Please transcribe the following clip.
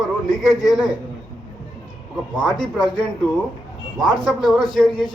Leakage చేయలే. ఒక party president వాట్సాప్లో ఎవరో షేర్ చేసి.